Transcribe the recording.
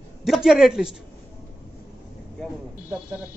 दिखाइए rate list.